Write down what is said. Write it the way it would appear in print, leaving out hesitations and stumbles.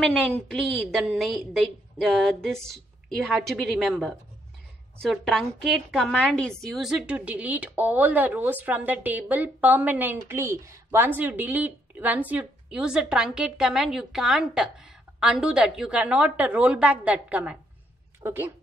Permanently, this you have to be remember. So truncate command is used to delete all the rows from the table permanently. Once you use the truncate command, you can't undo that. You cannot roll back that command. Okay.